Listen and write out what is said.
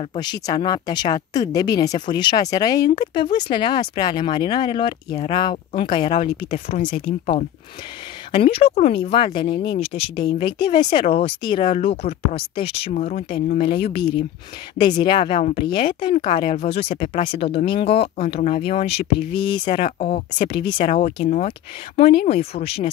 Pășița noaptea și atât de bine se furișaseră ei, încât pe vâslele aspre ale marinarilor încă erau lipite frunze din pomi. În mijlocul unui val de neliniște și de invective se rostiră lucruri prostești și mărunte în numele iubirii. Desiree avea un prieten care îl văzuse pe Placido Domingo într-un avion și se priviseră ochi în ochi. Monet nu-i fu rușine.